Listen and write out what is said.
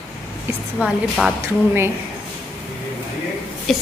इस वाले बाथरूम में।